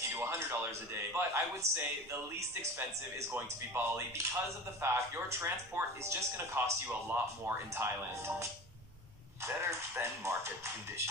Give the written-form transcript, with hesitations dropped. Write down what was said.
To $100 a day, but I would say the least expensive is going to be Bali because of the fact your transport is just going to cost you a lot more in Thailand. Better than market conditions.